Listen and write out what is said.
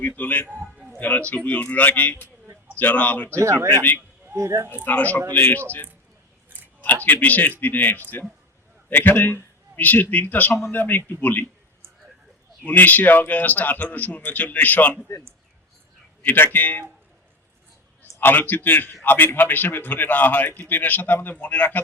তোলেন, যারা ছবি অনুরাগী, যারা আলোকচিত্র প্রেমিক, তারা সকলে এসছেন, আজকে বিশেষ দিনে এসছেন। এখানে বিশেষ দিনটা সম্বন্ধে আমি একটু বলি। 19শে অগস্ট 1839 সন, এটাকে আলোকচিত্রের আবির্ভাব হিসেবে ধরে নেওয়া হয়, কিন্তু এটার সাথে আমাদের মনে রাখা।